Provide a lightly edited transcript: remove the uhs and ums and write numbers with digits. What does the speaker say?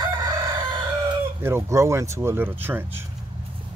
It'll grow into a little trench.